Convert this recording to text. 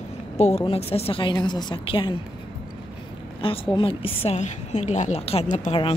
Puro nagsasakay ng sasakyan. Ako mag-isa, naglalakad na parang